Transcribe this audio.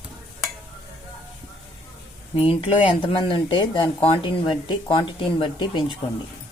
మీ ఇంట్లో ఎంతమంది ఉంటే దాని క్వాంటిటీని బట్టి పెంచుకోండి.